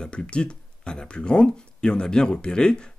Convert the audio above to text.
La plus petite à la plus grande, et on a bien repéré.